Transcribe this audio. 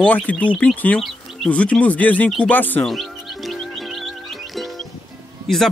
Morte do pintinho nos últimos dias de incubação.